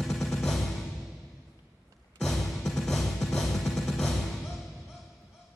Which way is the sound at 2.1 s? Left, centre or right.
Centre.